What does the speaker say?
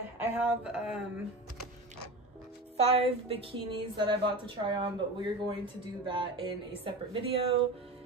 I have 5 bikinis that I bought to try on, but we're going to do that in a separate video.